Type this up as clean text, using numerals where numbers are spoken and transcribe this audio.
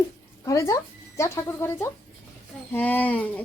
ঘরে যাও, যা ঠাকুর ঘরে যাও। হ্যাঁ।